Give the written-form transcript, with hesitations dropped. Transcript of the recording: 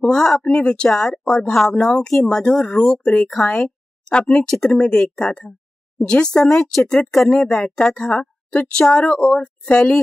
वह अपने विचार और भावनाओं की मधुर रूप रेखाएं अपने चित्र में देखता था। जिस समय चित्रित करने बैठता था तो चारों ओर फैली।